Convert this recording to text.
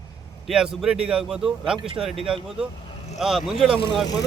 TR ಸುಬ್ಬರೆಡ್ಡಿಗಾಗ್ಬೋದು, Ramakrishna ರೆಡ್ಡಿಗಾಗ್ಬೋದು, ಮಂಜುಳಮ್ಮನ ಆಗ್ಬೋದು.